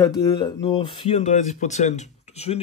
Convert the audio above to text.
Hat nur 34%. Das finde